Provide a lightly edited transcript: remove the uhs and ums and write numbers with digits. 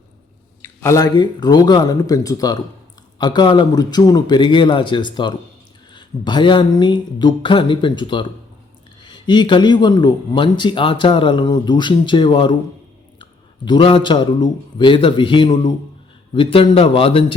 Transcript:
అలాగే రోగాలను పెంచుతారు. అకాల మృత్యువును పెరిగేలా చేస్తారు. భయాన్ని, దుఃఖాన్ని పెంచుతారు. ఈ కలియుగంలో మంచి ఆచారాలను దూషించేవారు దురాచారులు, వేద విహీనులు, వితండ వాదం.